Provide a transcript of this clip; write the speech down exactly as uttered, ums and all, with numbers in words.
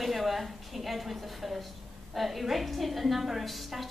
Widower, King Edward the First, uh, erected a number of statues.